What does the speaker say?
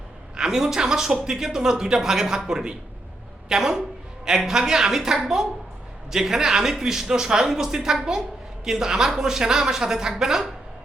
আমি হচ্ছে আমার শক্তিকে তোমরা দুইটা ভাগে ভাগ করে দিই। কেমন? এক ভাগে আমি থাকবো, যেখানে আমি কৃষ্ণ স্বয়ং উপস্থিত থাকবো, কিন্তু আমার কোনো সেনা আমার সাথে থাকবে না।